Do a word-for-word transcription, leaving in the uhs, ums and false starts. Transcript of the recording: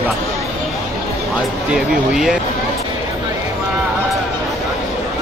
आरती अभी हुई है।